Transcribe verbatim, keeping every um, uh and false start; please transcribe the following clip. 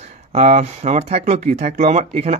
আমার থাকলো কি? থাকলো আমার এখানে।